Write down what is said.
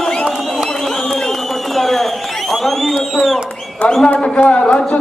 ಶಾಸಕರು ಕೂಡ ಸಂದೇಶವನ್ನು ಕೊಟ್ಟಿದ್ದಾರೆ. ಹಾಗಾಗಿ ಇವತ್ತು ಕರ್ನಾಟಕ ರಾಜ್ಯ.